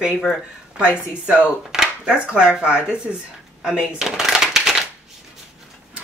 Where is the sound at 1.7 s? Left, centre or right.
Centre.